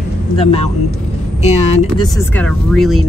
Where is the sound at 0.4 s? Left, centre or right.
Centre.